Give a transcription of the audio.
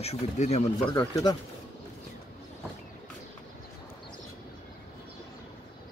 أشوف الدنيا من بره كده.